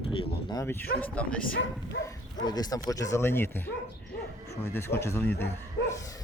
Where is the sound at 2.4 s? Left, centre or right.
Left.